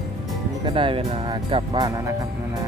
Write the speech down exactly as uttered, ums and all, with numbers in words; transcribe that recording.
นี่ก็ได้เวลากลับบ้านแล้วนะครับนานา